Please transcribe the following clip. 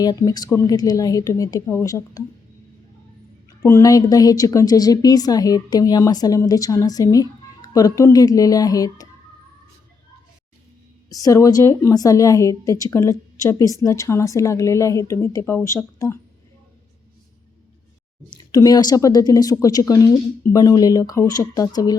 यात मिक्स करून घेतलेलं आहे, तुम्ही ते पाहू शकता. पुन्हा एकदा हे चिकनचे जे पीस आहेत ते या मसाल्यामध्ये छान असे मी परतून घेतलेले आहेत. सर्व जे मसाले आहेत ते चिकनच्या पीसला छान असे लागलेले आहेत, तुम्ही ते पाहू शकता. तुम्ही अशा पद्धतीने सुकं चिकन बनवलेलं खाऊ शकता, चवीला.